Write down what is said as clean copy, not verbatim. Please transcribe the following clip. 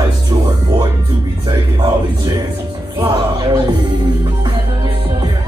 It's too important to be taking all these chances. Fly. Hey.